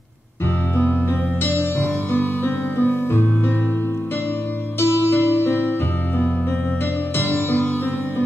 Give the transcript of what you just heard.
(no speech)